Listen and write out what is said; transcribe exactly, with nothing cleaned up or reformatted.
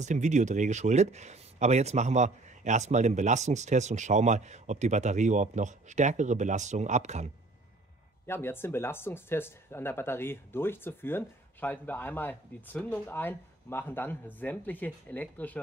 Ist dem Videodreh geschuldet. Aber jetzt machen wir erstmal den Belastungstest und schauen mal, ob die Batterie überhaupt noch stärkere Belastungen ab kann. Ja, um jetzt den Belastungstest an der Batterie durchzuführen, schalten wir einmal die Zündung ein, machen dann sämtliche elektrische